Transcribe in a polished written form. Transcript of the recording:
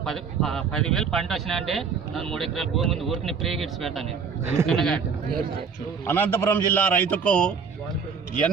10,000 పంట వచ్చినా అంటే నన్ను 3 ఎకరాల భూమి ఉంది, ఊరికి ఫ్రీగా ఇడిచి పెడతాను నేను ఎవరికైనా కానీ. అనంతపురం జిల్లా రైతుకు.